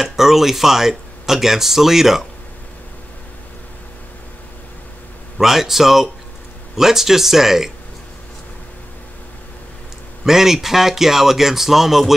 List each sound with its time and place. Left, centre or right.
0.0 s speech: centre
5.4 s speech: centre
10.2 s speech: centre